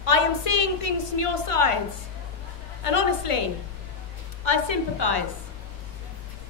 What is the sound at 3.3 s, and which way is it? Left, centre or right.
Speech, left.